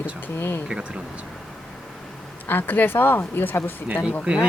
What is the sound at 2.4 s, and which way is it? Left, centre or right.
Speech, left.